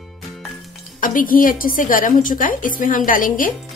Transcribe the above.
अभी घी अच्छे से गर्म हो चुका है। इसमें हम डालेंगे